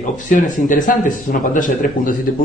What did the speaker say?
Opciones interesantes, es una pantalla de 3.7